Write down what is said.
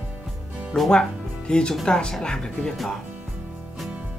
Đúng không ạ? Thì chúng ta sẽ làm được cái việc đó.